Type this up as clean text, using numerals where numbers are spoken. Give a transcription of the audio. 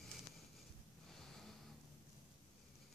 (no speech)